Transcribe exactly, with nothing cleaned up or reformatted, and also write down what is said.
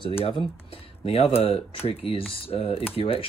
To the oven. The other trick is uh, if you actually